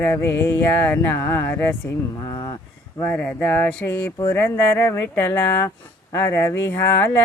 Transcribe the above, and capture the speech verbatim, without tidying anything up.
ರವೇಯ Narasimha Varada Shri Purandara Vittala ಅರವಿಹಾಲ.